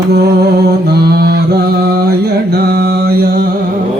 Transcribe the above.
నమో నారాయణాయ.